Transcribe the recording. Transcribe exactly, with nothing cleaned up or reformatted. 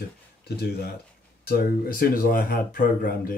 to do that. So as soon as I had programmed it,